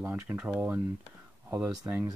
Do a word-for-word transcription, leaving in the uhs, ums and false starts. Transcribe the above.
Launch control and all those things.